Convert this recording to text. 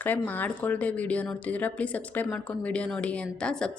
ಮಾಡ್ಕೊಳ್ಳದೆ video ನೋಡ್ತಿದ್ದೀರಾ, please subscribe ಮಾಡ್ಕೊಂಡು video ನೋಡಿ ಅಂತ.